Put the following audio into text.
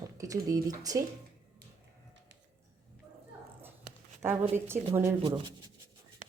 সব কিছু দিয়ে দিচ্ছি। তারপর দিচ্ছি ধনের গুঁড়ো।